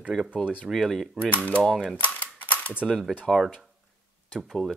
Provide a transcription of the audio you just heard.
Trigger pull is really, really long and it's a little bit hard to pull the